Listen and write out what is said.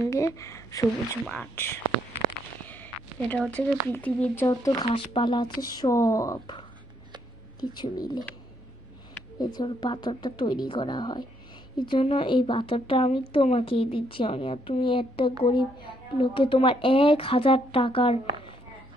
সবুজ মাঠ। এটা হচ্ছে যে পৃথিবীর যত ঘাসপালা আছে সব কিছু মিলে এই জন্য পাথরটা তৈরি করা হয়। এই জন্য এই পাথরটা আমি তোমাকেই দিচ্ছি অনিয়া। তুমি একটা গরিব লোককে তোমার 1000 টাকার।